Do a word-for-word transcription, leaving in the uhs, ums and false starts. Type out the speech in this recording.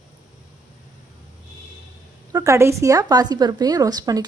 அப்புறம் கடைசியாக பாசிப்பருப்பையும் ரோஸ்ட் பண்ணிக்கலாம்.